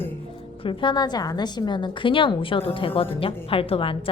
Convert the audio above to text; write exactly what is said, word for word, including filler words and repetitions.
불편하지 않으시면 그냥 오셔도 되거든요. 아, 네네. 발톱 안.